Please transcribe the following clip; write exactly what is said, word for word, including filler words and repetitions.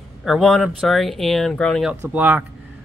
or one, I'm sorry, and grounding out the block.